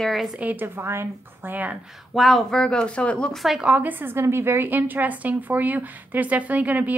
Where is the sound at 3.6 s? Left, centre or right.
Right.